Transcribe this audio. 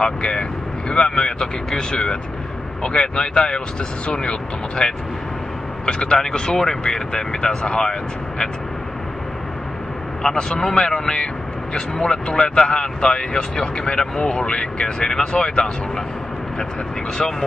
Hakee. Hyvä myyjä toki kysyy, että okei, että no ei tää ei ollut sitten se sun juttu, mutta hei, olisiko tää niinku suurin piirtein mitä sä haet. Et anna sun numero, niin jos mulle tulee tähän tai jos johonkin meidän muuhun liikkeeseen, niin mä soitan sulle. Et niinku se on.